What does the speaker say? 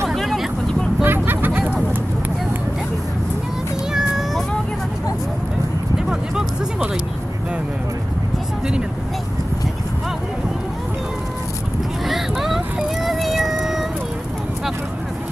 1번부터 2번. 안녕하세요. 번호 확인하시고 1번 쓰신 거죠 이미? 네네네. 드리면 돼요. 네. 안녕하세요.